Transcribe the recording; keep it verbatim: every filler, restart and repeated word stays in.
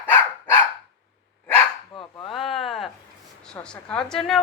বাবা, শশা খাওয়ার জন্য।